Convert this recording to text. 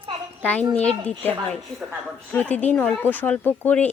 তাই নেট দিতে হয়। প্রতিদিন অল্প স্বল্প করে।